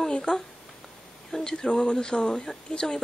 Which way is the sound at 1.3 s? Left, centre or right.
Centre.